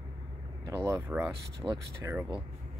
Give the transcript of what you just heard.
Gotta love rust. It looks terrible.